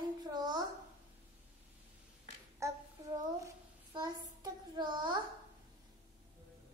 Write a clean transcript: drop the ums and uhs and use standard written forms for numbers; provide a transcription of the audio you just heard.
Crow, a crow, first crow.